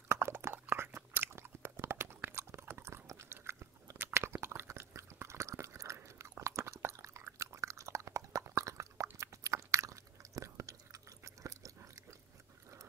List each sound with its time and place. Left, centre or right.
0.1 s chewing: right